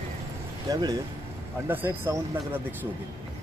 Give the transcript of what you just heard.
त्यावेळेस अण्णासाहेब सावंत नगराध्यक्ष होते.